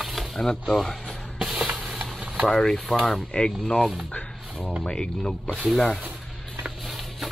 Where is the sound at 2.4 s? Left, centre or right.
Centre.